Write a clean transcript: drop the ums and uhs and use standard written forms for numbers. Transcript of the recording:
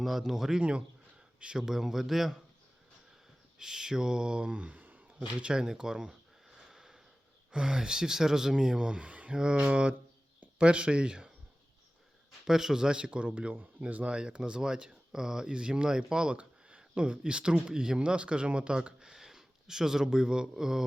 На 1 гривню, що БМВД, що звичайний корм. Ай, всі все розуміємо. Першу засіку роблю, не знаю, як назвати, із гімна і палок, ну, із труб і гімна, скажімо так. Що зробив?